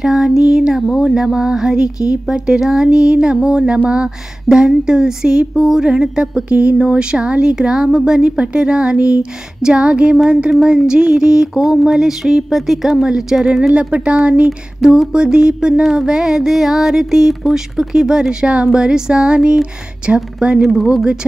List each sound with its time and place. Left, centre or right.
0.0 s music: centre
8.4 s speech: centre
10.5 s music: centre
13.7 s speech: right
15.8 s music: centre
20.3 s a woman's voice: centre
20.6 s speech: centre
20.9 s music: centre